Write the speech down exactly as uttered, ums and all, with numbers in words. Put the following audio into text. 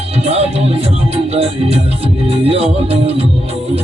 ప్రభు సౌందర్య సీయోనులో.